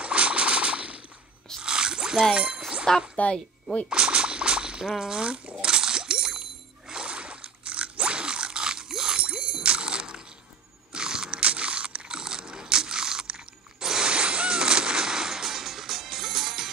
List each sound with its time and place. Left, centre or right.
0.0 s a sound: right
1.6 s squish: centre
2.3 s speech: right
2.9 s speech: centre
3.9 s a sound: right
9.2 s music: right
10.9 s biting: centre